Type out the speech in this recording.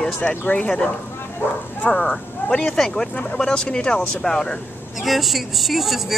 Is that gray-headed fur. What do you think? What else can you tell us about her? I guess she's just very.